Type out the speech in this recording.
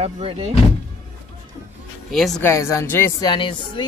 Happy birthday. Yes, guys, and Jason is sleeping.